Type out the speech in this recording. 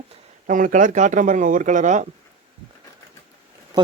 நான் உங்களுக்கு கலர் காட்டுறேன் பாருங்கள், ஒவ்வொரு கலராக.